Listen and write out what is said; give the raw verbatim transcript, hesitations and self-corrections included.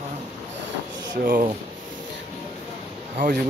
So, how you